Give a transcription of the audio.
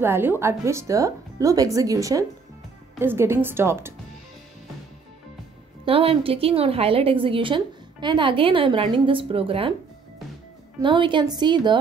Value at which the loop execution is getting stopped. Now I am clicking on highlight execution and again I am running this program. Now we can see the